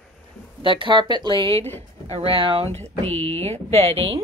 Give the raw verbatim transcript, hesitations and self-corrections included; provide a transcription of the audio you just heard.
The carpet laid around the bedding.